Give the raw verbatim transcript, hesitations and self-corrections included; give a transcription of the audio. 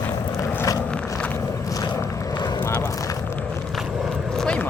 มาปะ ไม่มา